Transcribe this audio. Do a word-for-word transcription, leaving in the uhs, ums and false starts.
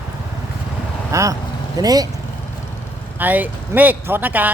อ่ะทีนี้ ไอ้เมฆถอดหน้ากาก